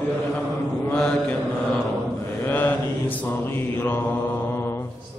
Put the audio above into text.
ارحمهما كما ربياني صغيرا.